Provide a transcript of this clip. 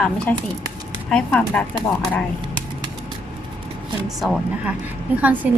ไม่ใช่สิไพ่ความรักจะบอกอะไร คนโสดนะคะ Reconciliation.